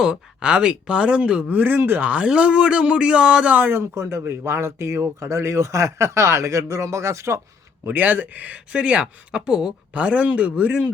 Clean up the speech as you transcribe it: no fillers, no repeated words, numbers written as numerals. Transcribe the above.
அவை பறந்து விரிந்து அளவிட முடியாத ஆழம் கொண்டவை. வானத்தையோ கடலையோ அழுகிறது ரொம்ப கஷ்டம், முடியாது. சரியா? அப்போது பறந்து விரிந்து.